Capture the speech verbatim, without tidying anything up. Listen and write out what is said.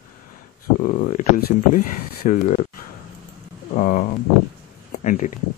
So it will simply save your um, entity.